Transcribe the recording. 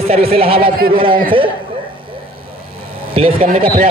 Service Allahabad की ओर से place करने का प्रयास।